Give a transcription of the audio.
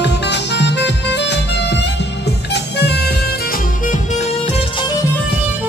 (no speech)